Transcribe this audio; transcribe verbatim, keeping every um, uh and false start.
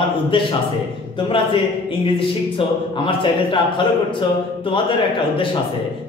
উদ্দেশ্য আছে। তোমরা যে ইংরেজি শিখছো, আমার চ্যানেলটা ফলো করছো, তোমাদের একটা উদ্দেশ্য আছে।